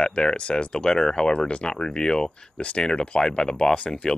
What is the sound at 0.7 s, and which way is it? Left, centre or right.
Speech, centre.